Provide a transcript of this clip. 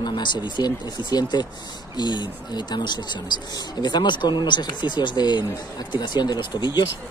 Más eficiente y evitamos lesiones. Empezamos con unos ejercicios de activación de los tobillos.